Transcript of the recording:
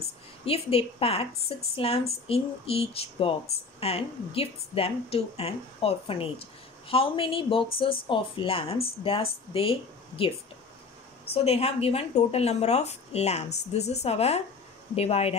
If they pack 6 lamps in each box and gifts them to an orphanage, how many boxes of lamps does they gift? So they have given total number of lamps. This is our dividend.